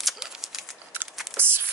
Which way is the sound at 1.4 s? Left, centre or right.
Right.